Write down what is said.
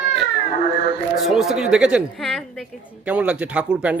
সমস্ত কিছু দেখেছেন? হ্যাঁ, দেখেছি। কেমন লাগছে ঠাকুর প্যান্ডেল?